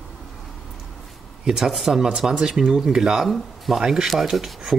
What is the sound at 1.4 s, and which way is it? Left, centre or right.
Speech, centre.